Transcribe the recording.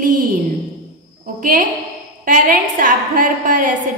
Clean. Okay parents, आप घर पर ऐसे।